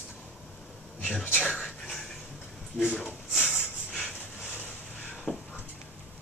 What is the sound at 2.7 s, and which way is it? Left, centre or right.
Speech, left.